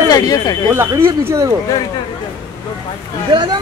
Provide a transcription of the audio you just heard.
वो लकड़ी है पीछे देखो, इधर आ जाओ।